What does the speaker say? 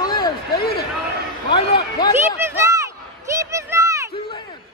Stay in it. Climb up, climb up. Keep his leg. Keep his leg. Two hands.